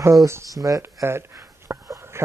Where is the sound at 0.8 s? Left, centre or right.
Right.